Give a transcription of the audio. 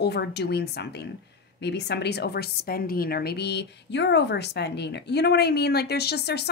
Overdoing something. Maybe somebody's overspending, or maybe you're overspending. You know what I mean? Like there's